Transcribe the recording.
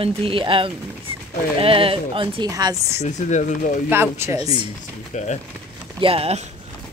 Auntie has They said they had a lot of vouchers. Cheese, to be fair. Yeah.